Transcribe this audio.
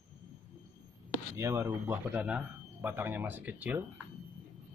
Dia baru buah perdana, batangnya masih kecil.